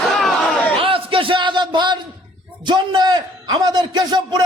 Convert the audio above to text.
আজকে সে আজাদ ভাইয়ের জন্য আমাদের কেশবপুরে।